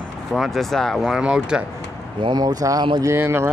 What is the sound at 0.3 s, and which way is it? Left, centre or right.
Speech, centre.